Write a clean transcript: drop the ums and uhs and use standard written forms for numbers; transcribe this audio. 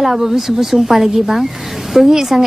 Lah bersumpah-sumpah lagi bang. Perit sangat.